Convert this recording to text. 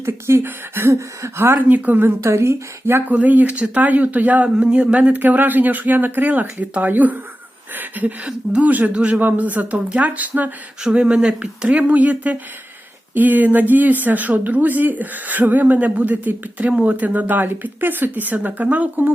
Такі гарні коментарі. Я коли їх читаю, то в мене таке враження, що я на крилах літаю. Дуже-дуже вам за то вдячна, що ви мене підтримуєте. І надіюся, що, друзі, що ви мене будете підтримувати надалі. Підписуйтеся на канал, кому